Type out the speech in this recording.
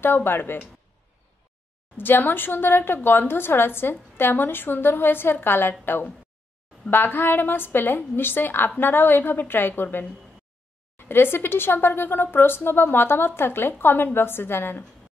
বাড়বে। যেমন সুন্দর একটা গন্ধ ছড়াচ্ছে, তেমনই সুন্দর হয়েছে এর কালারটাও। বাঘা আড়ে মাছ পেলে নিশ্চয়ই আপনারাও এইভাবে ট্রাই করবেন। রেসিপিটি সম্পর্কে কোনো প্রশ্ন বা মতামত থাকলে কমেন্ট বক্সে জানান।